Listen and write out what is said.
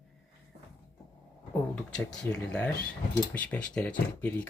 Oldukça kirliler. 75 derecelik bir